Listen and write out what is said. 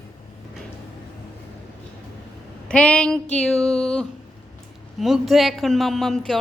Thank you. মুগ্ধ এখন মাম্মামকে।